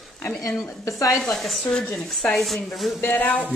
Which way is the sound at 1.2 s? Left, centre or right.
Centre.